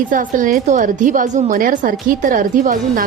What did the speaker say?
असल्याने तो अर्धी बाजू मण्यारसारखी तर अर्धी बाजू.